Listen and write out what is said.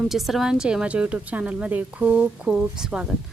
तुमचे सर्वांचे माझ्या यूट्यूब चॅनलमध्ये खूप खूप स्वागत.